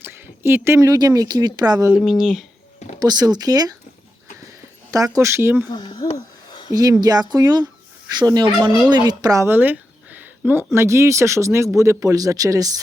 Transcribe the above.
І тим людям, які відправили мені посилки, також їм дякую, що не обманули, відправили. Ну, надіюся, що з них буде польза через.